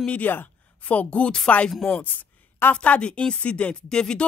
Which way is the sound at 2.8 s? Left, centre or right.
Left.